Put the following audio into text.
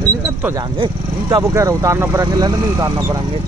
निकल तो जाएंगे, जूता वो कह रहा उतारना पड़ेंगे, लंड में उतारना पड़ेंगे।